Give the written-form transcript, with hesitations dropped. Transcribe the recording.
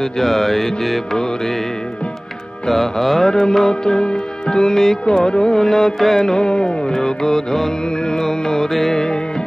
যায় যে ভরে, তাহার মতো তুমি করো না কেন ওগো ধন্য মোরে।